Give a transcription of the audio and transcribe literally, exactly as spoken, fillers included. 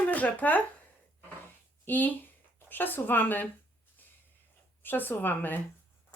Rzepę i przesuwamy, przesuwamy.